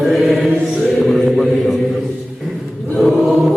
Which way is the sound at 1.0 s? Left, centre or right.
Centre.